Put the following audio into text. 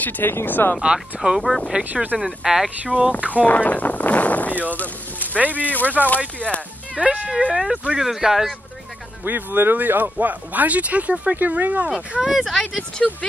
Taking some October pictures in an actual corn field. Baby, where's my wifey at? There she is. Look at this, guys. We've literally, oh, why did you take your freaking ring off? Because it's too